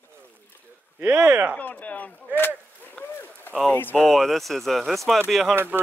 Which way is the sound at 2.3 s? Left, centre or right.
Right.